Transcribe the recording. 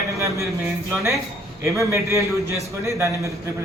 రకంగా మీరు మీ ఇంట్లోనే ఏమేమి మెటీరియల్ యూజ్ చేసుకొని దాన్ని మీరు ప్రిపేర్.